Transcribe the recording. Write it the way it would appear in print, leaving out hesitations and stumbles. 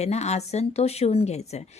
ना आसन तो शिवून घ्यायचा आहे.